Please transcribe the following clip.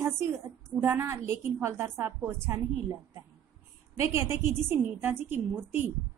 हंसी उड़ाना लेकिन हवलदार साहब को अच्छा नहीं लगता है। वे कहते हैं कि जिस नेताजी की मूर्ति।